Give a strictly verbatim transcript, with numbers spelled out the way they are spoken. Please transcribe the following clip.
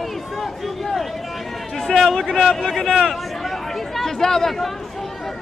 Gisele, looking up, looking up. Gisele, that's...